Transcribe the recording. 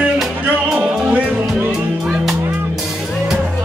Gone away from me.